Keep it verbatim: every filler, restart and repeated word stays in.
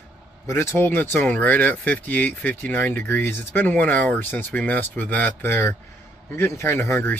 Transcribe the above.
But it's holding its own right at fifty-eight, fifty-nine degrees. It's been one hour since we messed with that there. I'm getting kind of hungry.